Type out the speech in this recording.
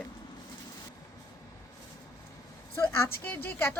so আজকের যে